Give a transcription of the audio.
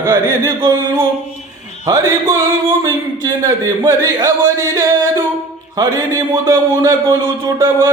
హరిని కొల్వు హరి కొల్వు మించినది మరి అవని లేదు. హరిని ముదమున కొలుచుట.